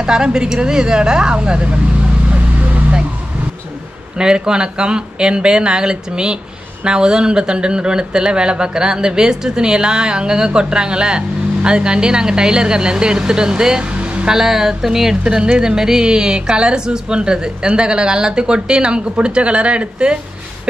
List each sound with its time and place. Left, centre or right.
0.0 s speech: centre
2.3 s vehicle: right
4.2 s speech: centre
14.3 s speech: centre